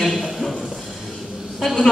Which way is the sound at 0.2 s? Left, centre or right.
Centre.